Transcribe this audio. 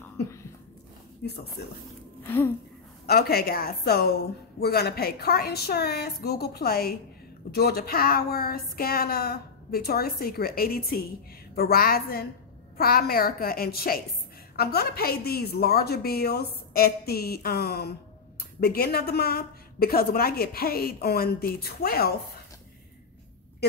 You're so silly. Okay, guys, so we're gonna pay car insurance, Google Play, Georgia Power, Scanner, Victoria's Secret, ADT, Verizon, Primerica, and Chase. I'm gonna pay these larger bills at the beginning of the month because when I get paid on the 12th,